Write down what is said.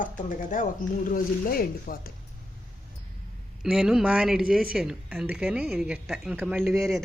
వస్తుంది కదా, ఒక 3 రోజుల్లో ఎండిపోతాయి. నేను మానేడు చేసాను, అందుకని ఇది గిట్ట. ఇంకా మళ్ళీ వేరే.